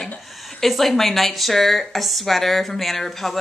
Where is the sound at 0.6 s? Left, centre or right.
Centre.